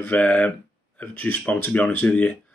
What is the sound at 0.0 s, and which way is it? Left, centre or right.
Speech, left.